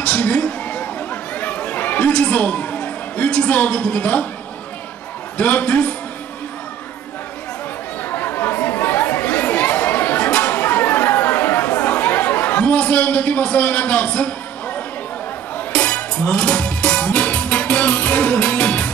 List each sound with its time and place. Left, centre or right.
0.0 s a sound: left
1.3 s chatter: left
5.4 s a man's voice: left
8.0 s chatter: left
15.5 s music: left